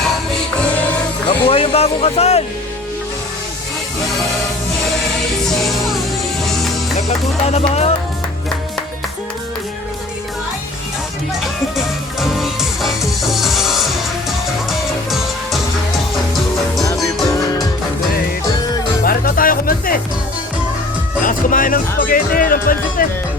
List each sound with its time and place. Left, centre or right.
1.3 s speech: left
5.4 s music: centre
7.4 s speech: left
11.8 s music: centre
19.0 s music: left
21.2 s speech: left